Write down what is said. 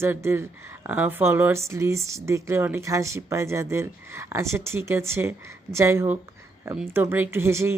ইউজারদের followers list দেখলে অনেক হাসি পায় যাদের। আচ্ছা ঠিক আছে, যাই হোক, তোমরা একটু হেসেই।